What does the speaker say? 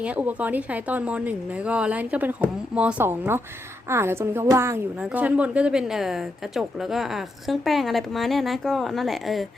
เงี้ยอุปกรณ์ที่ใช้ตอนม.1นะก็แล้วนี่ก็เป็นของม.2เนาะแล้วตรงนี้ก็ว่างอยู่นะก็ชั้นบนก็จะเป็นกระจกแล้วก็เครื่องแป้งอะไรประมาณเนี้ยนะก็นั่นแหละเออ